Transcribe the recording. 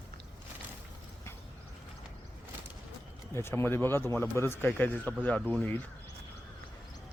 याच्यामध्ये बघा, तुम्हाला बरंच काय काय त्याच्यामध्ये आढळून येईल.